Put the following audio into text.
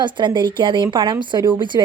വസ്ത്രം ധരിക്കാതെയും പണം സ്വരൂപിച്ച്.